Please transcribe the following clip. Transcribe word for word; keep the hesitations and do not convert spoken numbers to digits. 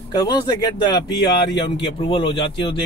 Once they get the P R या उनकी approval हो जाती है तो।